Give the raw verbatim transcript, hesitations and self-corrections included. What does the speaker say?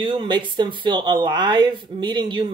You makes them feel alive. Meeting you.